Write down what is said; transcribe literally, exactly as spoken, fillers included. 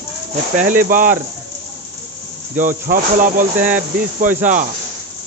ये पहली बार जो छह फला बोलते हैं बीस पैसा।